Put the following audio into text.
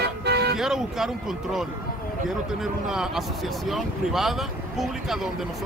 Quiero buscar un control, quiero tener una asociación privada, pública, donde nosotros